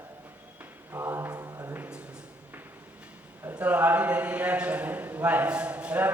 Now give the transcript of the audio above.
5 અને 6. હવે ચલો, આવી થઈ ગઈ એક્સ અને વાય. હવે.